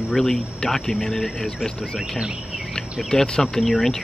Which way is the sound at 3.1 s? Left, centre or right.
Centre.